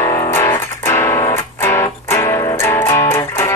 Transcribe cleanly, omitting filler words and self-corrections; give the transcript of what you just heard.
(no speech)